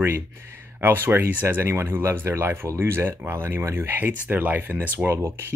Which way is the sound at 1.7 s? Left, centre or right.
Right.